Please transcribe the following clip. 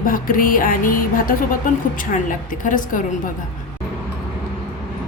भाकरी आणि भातासोबत पण खूप छान लागते, खरंच करून बघा.